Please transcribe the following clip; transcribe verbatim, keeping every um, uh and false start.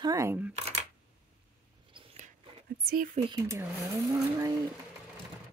Time. Let's see if we can get a little more light.